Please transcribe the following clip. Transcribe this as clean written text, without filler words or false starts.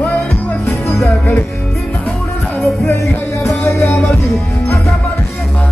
前には人だかり、みんな俺らのプレイがヤバいあまり頭に。